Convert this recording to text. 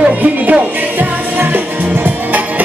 Here we go.